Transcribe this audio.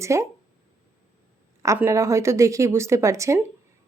আপনারা হয়তো দেখেই বুঝতে পারছেন।